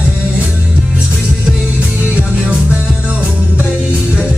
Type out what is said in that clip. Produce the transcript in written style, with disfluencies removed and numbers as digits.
Hand. Squeeze me, baby, I'm your man, oh baby.